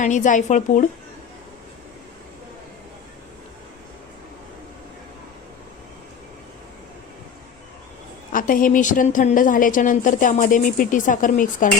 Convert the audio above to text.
आणि जायफळ पूड. आता हे मिश्रण थंड झाल्याच्या नंतर त्यामध्ये मी पिठी साखर मिक्स करणार.